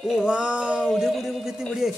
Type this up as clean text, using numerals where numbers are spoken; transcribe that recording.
ओ वाह, देखो देखो कितनी बढ़िया है।